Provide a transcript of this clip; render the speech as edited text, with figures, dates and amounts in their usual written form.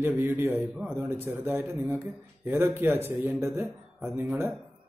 Video ആയിപ്പോൾ. അതുകൊണ്ട് ചെറുതായിട്ട് നിങ്ങൾക്ക് ഏതൊക്കെയാണ് ചെയ്യേണ്ടത് അത് നിങ്ങൾ.